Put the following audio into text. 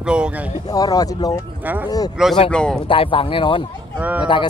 โลไง อ๋อรอ10 โล นะรอ10 โล ตายฝั่งแน่นอน เออ ไม่ตาย